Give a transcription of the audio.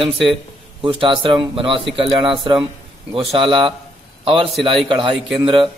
से कुष्ठ आश्रम, वनवासी कल्याण आश्रम, गौशाला और सिलाई कढ़ाई केंद्र।